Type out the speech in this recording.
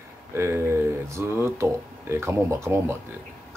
ずーっと、カモンバカモンバって。